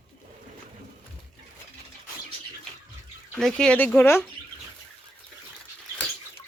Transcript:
দেখি এদিক ঘোরো।